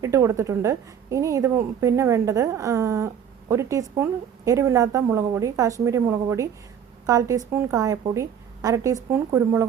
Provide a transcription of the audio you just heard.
ഇട്ട് കൊടുത്തിട്ടുണ്ട്. ഇനി ഇത് പിന്നെ വേണ്ടത് 1 ടീസ്പൂൺ എരിവില്ലാത്ത മുളക് പൊടി, കാശ്മീരി മുളക് പൊടി, 1/4 ടീസ്പൂൺ കായപ്പൊടി, 1/2 ടീസ്പൂൺ കുരുമുളക്.